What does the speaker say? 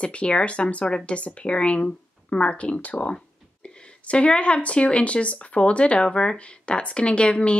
Disappear, some sort of disappearing marking tool. So here I have 2 inches folded over. That's going to give me